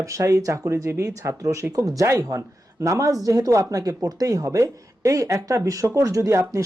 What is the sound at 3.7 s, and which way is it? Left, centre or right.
Speech, right.